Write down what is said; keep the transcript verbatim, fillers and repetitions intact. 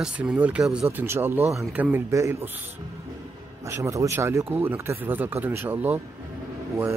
نفس المنوال كده بالظبط ان شاء الله هنكمل باقي القص عشان ما اطولش عليكم، نكتفي بهذا القدر ان شاء الله. و.